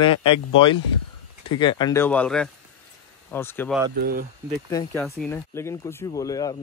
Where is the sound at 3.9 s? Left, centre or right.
Right.